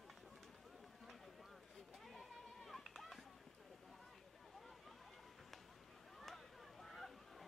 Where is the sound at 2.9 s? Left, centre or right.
Centre.